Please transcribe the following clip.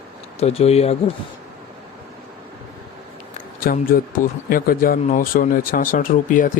તો જોઈએ આગળ. જામજોધપુર 1966 રૂપિયાથી.